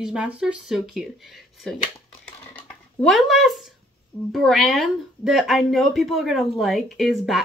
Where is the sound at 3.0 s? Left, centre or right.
Centre.